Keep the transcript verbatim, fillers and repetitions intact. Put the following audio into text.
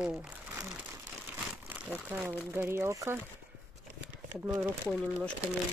Такая вот горелка. Одной рукой немножко.